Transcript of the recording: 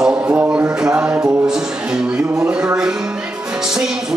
Saltwater Cowboys, if you'll agree. Seems.